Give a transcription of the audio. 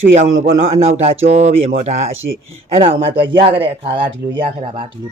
ရွှေရောင်လို့ပေါ့နော်အနောက်ဒါကြောပြင်ပေါ့ဒါအရှိအဲ့ဒါကိုမှသူရခဲ့တဲ့အခါကဒီလိုရခဲ့တာပါဒီလို။